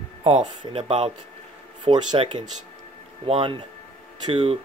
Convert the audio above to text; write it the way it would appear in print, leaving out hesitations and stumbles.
Off in about 4 seconds. 1, 2,